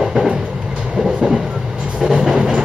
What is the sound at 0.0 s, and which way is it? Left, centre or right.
Train, centre.